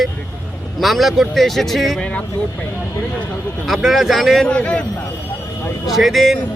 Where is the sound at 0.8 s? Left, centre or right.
Centre.